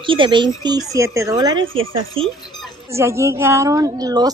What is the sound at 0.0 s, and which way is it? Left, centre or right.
A woman's voice, centre.